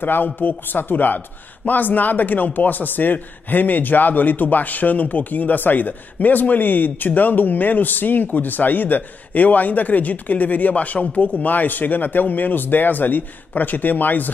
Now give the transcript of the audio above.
Um pouco saturado, mas nada que não possa ser remediado ali, tu baixando um pouquinho da saída. Mesmo ele te dando um menos 5 de saída, eu ainda acredito que ele deveria baixar um pouco mais, chegando até um menos 10 ali, para te ter mais.